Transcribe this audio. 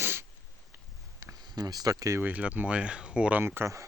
Ось такий вигляд має оранка.